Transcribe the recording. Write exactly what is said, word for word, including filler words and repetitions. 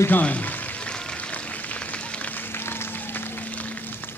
Kind.